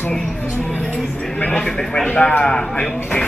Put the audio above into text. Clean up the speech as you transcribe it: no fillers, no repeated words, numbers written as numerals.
Es un menú que te cuenta algo que